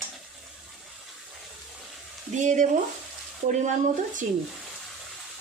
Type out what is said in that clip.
দিয়ে দেব পরিমাণ মতো চিনি।